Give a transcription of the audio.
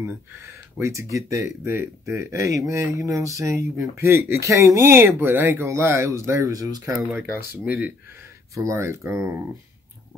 Wait to get that, hey man, you know what I'm saying? You've been picked. It came in, but I ain't gonna lie, it was nervous. It was kind of like I submitted for like,